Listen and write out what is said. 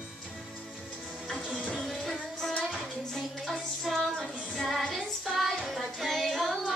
I can lead with pride, I can make us strong, I'll be satisfied if I play along.